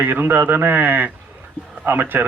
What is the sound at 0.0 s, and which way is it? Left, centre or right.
A man's voice, right.